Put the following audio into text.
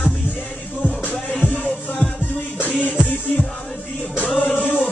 Me daddy, boo, buddy, you a 5'3" bitch. If you all of the above, you a